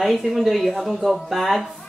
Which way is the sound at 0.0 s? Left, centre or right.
Centre.